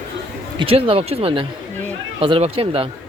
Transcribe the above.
Gideceğiz mi daha bakacağız mı anne? Niye? Pazara bakacağım daha.